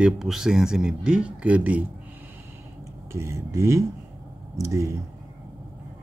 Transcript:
Dia pusing sini, D ke D. Okey, D, D.